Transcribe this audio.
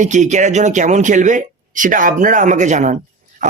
কেকেআরের জন্য কেমন খেলবে সেটা আপনারা আমাকে জানান।